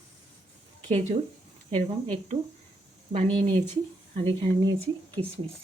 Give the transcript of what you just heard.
খেজুর এরকম একটু বানিয়ে নিয়েছি, আর এখানে নিয়েছি কিশমিশ।